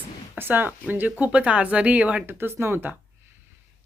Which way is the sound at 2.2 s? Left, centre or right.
Right.